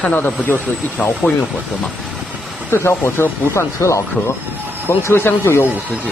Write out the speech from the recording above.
看到的不就是一条货运火车吗？这条火车不算车脑壳，光车厢就有50几。